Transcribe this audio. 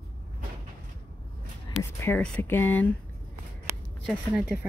Here's Paris again, just in a different